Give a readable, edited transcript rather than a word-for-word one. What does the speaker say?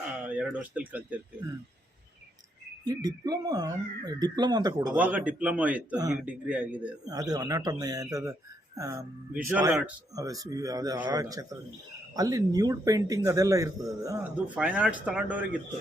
2 ವರ್ಷದಲ್ಲಿ ಕಲ್ತಿರ್ತೀವಿ. ಈ ಡಿಪ್ಲೊಮಾ ಅಂತ ಕೊಡೋದು. ಅವಾಗ ಡಿಪ್ಲೊಮಾ ಇತ್ತು, ಈಗ ಡಿಗ್ರಿ ಆಗಿದೆ ಅದು. ಅದು ಅನಾಟಮಿ ಅಂತದ. Visual arts. ಅದು ಆ ಕ್ಷೇತ್ರ ಅಲ್ಲಿ ನ್ಯೂಡ್ ಪೇಂಟಿಂಗ್ ಅದೆಲ್ಲ ಇರ್ತದೆ ಅದು. ಅದು ಫೈನ್ ಆರ್ಟ್ಸ್ ತಗೊಂಡವ್ರಿಗೆ ಇತ್ತು.